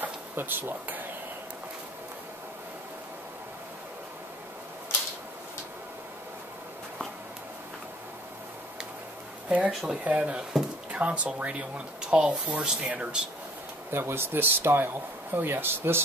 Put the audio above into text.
Let's look. I actually had a console radio, one of the tall Floorstanders, that was this style. Oh yes, this